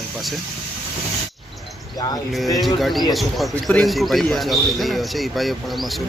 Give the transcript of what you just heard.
પાસે. એટલે જે ગાડીમાં સોફા ફિટ કરે છે એ ભાઈ પાસે આપણે લઈ આવ્યા છે. એ ભાઈએ પણ આમાં.